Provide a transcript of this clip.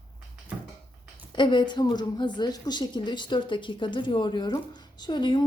Evet, hamurum hazır. Bu şekilde 3-4 dakikadır yoğuruyorum. Şöyle.